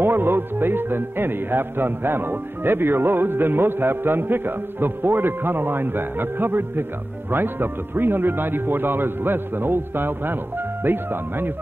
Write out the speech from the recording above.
More load space than any half-ton panel, heavier loads than most half-ton pickups. The Ford Econoline van, a covered pickup, priced up to $394 less than old-style panels, based on manufacturing.